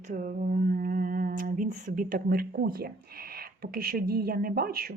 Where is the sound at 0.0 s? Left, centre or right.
Right.